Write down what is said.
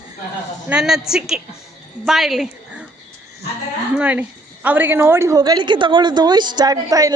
ನನ್ನ ಚಿಕ್ಕಿ ಬಾಯಲ್ಲಿ ನೋಡಿ, ಅವರಿಗೆ ನೋಡಿ ಹೊಗಳಿಕೆ ತಗೊಳ್ಳೋದು ಇಷ್ಟ ಆಗ್ತಾ ಇಲ್ಲ.